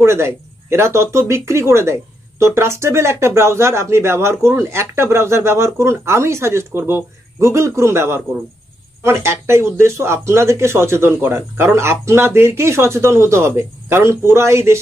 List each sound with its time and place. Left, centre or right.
0.0 s speech: right